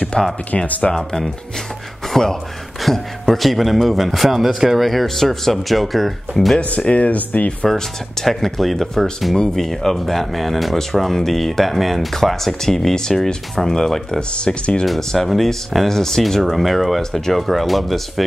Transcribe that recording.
You pop, you can't stop, and well, we're keeping it moving. I found this guy right here, Surf's Up Joker. This is the first, technically the first movie of Batman, and it was from the Batman classic TV series from the 60s or the 70s. And this is Cesar Romero as the Joker. I love this figure.